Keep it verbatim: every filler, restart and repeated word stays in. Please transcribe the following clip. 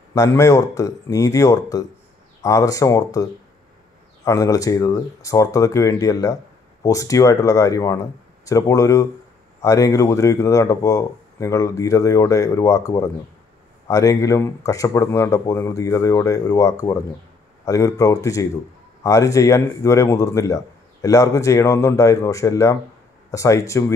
നന്മയോർത്ത്, നീതിയോർത്ത്, ആദർശമോർത്ത് ആണ് നിങ്ങൾ ചെയ്തത്. സ്വാർത്ഥതയ്ക്ക് വേണ്ടിയല്ല, പോസിറ്റീവായിട്ടുള്ള കാര്യമാണ്. ചിലപ്പോൾ ഒരു ആരെങ്കിലും ഉപദ്രവിക്കുന്നത് കണ്ടപ്പോൾ നിങ്ങൾ ധീരതയോടെ ഒരു വാക്ക് പറഞ്ഞു. ആരെങ്കിലും കഷ്ടപ്പെടുന്നത് കണ്ടപ്പോൾ നിങ്ങൾ ധീരതയോടെ ഒരു വാക്ക് പറഞ്ഞു, അല്ലെങ്കിൽ ഒരു പ്രവൃത്തി ചെയ്തു. ആരും ചെയ്യാൻ ഇതുവരെ മുതിർന്നില്ല. എല്ലാവർക്കും ചെയ്യണമെന്നുണ്ടായിരുന്നു, പക്ഷെ എല്ലാം സഹിച്ചും.